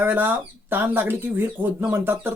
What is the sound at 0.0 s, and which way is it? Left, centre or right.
Speech, right.